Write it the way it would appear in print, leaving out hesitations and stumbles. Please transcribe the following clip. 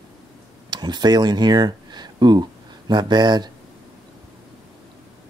I'm failing here. Ooh, not bad.